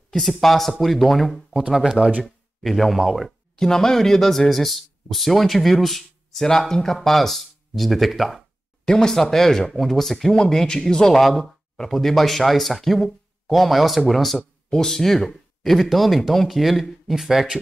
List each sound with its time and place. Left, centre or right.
0.1 s speech: centre
2.0 s speech: right
2.2 s speech: centre
3.3 s speech: centre
8.8 s speech: centre